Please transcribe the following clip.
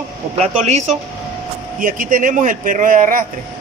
O plato liso. Y aquí tenemos el perro de arrastre.